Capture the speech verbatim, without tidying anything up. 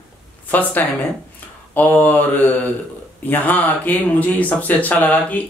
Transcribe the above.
First time है और यहाँ आके मुझे ये सबसे अच्छा लगा कि।